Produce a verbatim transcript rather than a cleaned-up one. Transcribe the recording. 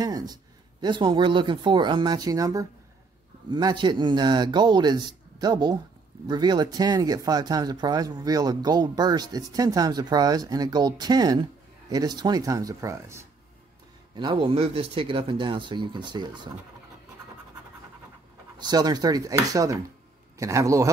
Tens. This one we're looking for a matching number. Match it in uh, gold is double. Reveal a ten, you get five times the prize. Reveal a gold burst, it's ten times the prize. And a gold ten, it is twenty times the prize. And I will move this ticket up and down so you can see it. So, Southern thirty, a Southern. Can I have a little help?